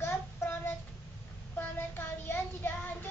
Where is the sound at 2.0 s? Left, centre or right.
Left.